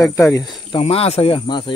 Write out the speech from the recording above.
Hectáreas, están más allá. Más allá.